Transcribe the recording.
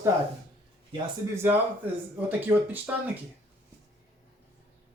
Достатньо. Я собі взяв отакі от підштанники.